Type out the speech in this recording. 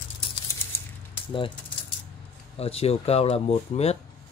Đây, ở chiều cao là 1 m.